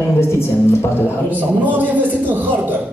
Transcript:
Investiție în partea de hardware sau Nu am investit în hardware.